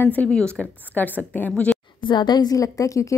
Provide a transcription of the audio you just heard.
Pencil भी use कर सकते हैं। मुझे ज़्यादा इजी लगता है क्योंकि।